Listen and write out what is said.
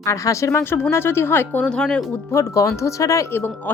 আর হাঁসের মাংস ভুনা যদি হয় কোনো ধরনের উদ্ভট গন্ধ ছাড়া এবং